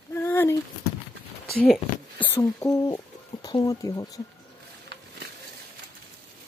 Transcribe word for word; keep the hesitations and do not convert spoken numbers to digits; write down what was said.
Nani chi sungku phung ti ho chu.